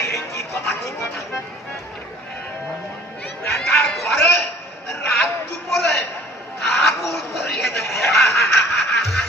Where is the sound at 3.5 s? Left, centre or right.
Centre.